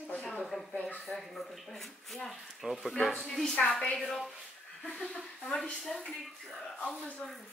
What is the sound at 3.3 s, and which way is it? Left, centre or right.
Speech, centre.